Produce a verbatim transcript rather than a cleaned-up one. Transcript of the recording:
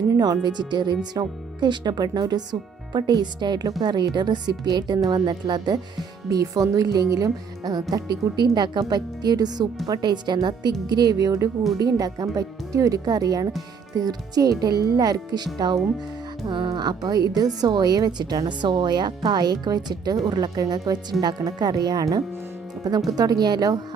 Non വെജിറ്റേറിയൻസിനും ഒക്കെ ഇഷ്ടപ്പെടുന്ന ഒരു സൂപ്പർ ടേസ്റ്റായിട്ടുള്ള കറിയുടെ റെസിപ്പി ആയിട്ട് ഇന്ന് വന്നിട്ടുള്ളത്. ബീഫൊന്നും ഇല്ലെങ്കിലും തട്ടിക്കൂട്ടി ഉണ്ടാക്കാൻ പറ്റിയൊരു സൂപ്പർ ടേസ്റ്റ്, എന്നാൽ തിക്ക് ഗ്രേവിയോട് കൂടി ഉണ്ടാക്കാൻ പറ്റിയ ഒരു കറിയാണ്. തീർച്ചയായിട്ടും എല്ലാവർക്കും ഇഷ്ടമാവും. അപ്പോൾ ഇത് സോയ വെച്ചിട്ടാണ്, സോയ കായൊക്കെ വെച്ചിട്ട് ഉരുളക്കിഴങ്ങൊക്കെ വെച്ചുണ്ടാക്കുന്ന കറിയാണ്. അപ്പോൾ നമുക്ക് തുടങ്ങിയാലോ.